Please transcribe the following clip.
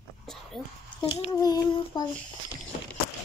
Se abrió.